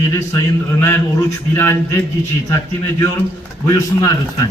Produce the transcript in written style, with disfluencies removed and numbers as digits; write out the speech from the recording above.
Sayın Ömer Oruç Bilal Debgici'yi takdim ediyorum. Buyursunlar lütfen.